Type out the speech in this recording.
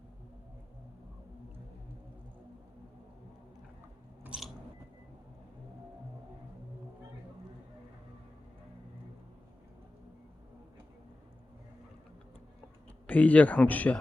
베이지가 강추야.